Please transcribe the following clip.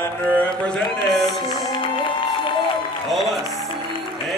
Representatives, Olas.